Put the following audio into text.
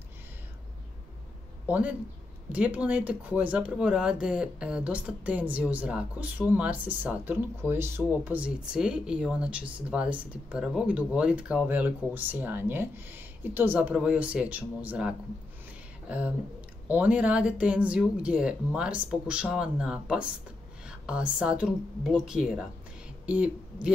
One dvije planete koje zapravo rade dosta tenzije u zraku su Mars i Saturn, koji su u opoziciji i ona će se 21. dogoditi kao veliko usijanje i to zapravo i osjećamo u zraku. Oni rade tenziju gdje Mars pokušava napast, a Saturn blokira. I